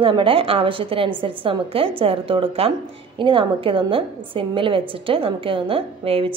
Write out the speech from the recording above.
നമ്മുടെ ആവശ്യത്തിനനുസരിച്ച് നമുക്ക് ചേർത്ത് കൊടുക്കാം. ഇനി നമുക്കിതൊന്ന് സിമ്മിൽ വെച്ചിട്ട് നമുക്കിതൊന്ന് വേവിച്ച്.